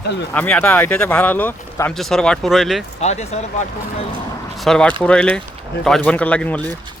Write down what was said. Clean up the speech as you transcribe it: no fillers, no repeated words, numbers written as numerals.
आम्ही आता ITIच्या बाहेर आलो तर आमचे सर वाट पुरवले. हा, ते सर वाट पाहून राहिले. सर वाट पुरवले. टॉर्च बंद करायला लागेल मला.